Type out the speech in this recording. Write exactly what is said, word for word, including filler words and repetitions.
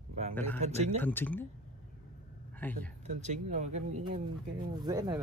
Đây là Vàng đây thân chính đấy. Thân chính đấy. Hay nhỉ. Thân, thân chính rồi, cái những cái rễ này.